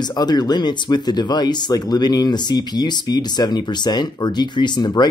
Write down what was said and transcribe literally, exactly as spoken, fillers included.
Other limits with the device, like limiting the C P U speed to seventy percent or decreasing the brightness.